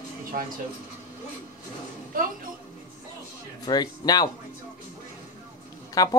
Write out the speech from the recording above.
I'm trying to. Oh no! 3. Now! Can't.